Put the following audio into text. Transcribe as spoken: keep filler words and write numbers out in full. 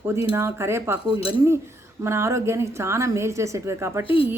పుదీనా, కరేపాకు ఇవన్నీ మన ఆరోగ్యానికి చాలా మేలు చేసేటివే కాబట్టి.